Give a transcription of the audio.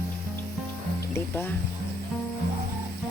Diba?